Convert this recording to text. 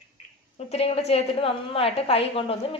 ഇത്തിരിയും കൂടെ ചേർത്തിട്ട് നന്നായിട്ട് കൈ കൊണ്ടൊന്ന്.